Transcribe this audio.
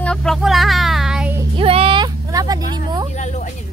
Ngevlog pula, hai. Iwe, kenapa dirimu?